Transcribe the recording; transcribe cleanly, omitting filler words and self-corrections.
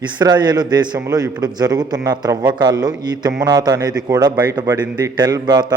ఇశ్రాయేలు దేశంలో ఇప్పుడు జరుగుతున్న త్రవ్వకాల్లో ఈ తిమ్నాతు అనేది కూడా బయటపడింది. టెల్ బాతా